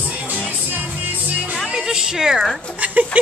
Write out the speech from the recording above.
Happy to share.